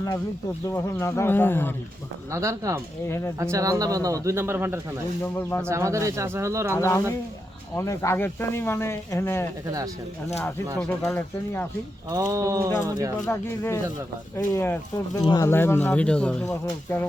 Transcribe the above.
নাচলি 14 বছর নাদার কাম। নাদার কাম। এইখানে আচ্ছা, রান্না বান্না 2 নম্বর ভান্ডারখানায়। 2 নম্বর। আচ্ছা, আমাদের এই চাচা হলো রান্না বান্না। আমি অনেক আগের টানি মানে এখানে এখানে আসেন। এখানে আসি, ছোট কালের টানি আসি। ও, মোটামুটি কথা কি যে বিশাল ব্যাপার। এই 14 বছর না, live না, ভিডিও যাবে। 14 বছর 13।